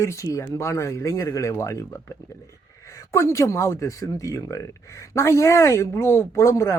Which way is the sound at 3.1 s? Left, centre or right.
Left.